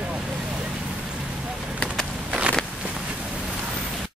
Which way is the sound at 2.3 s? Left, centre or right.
Right.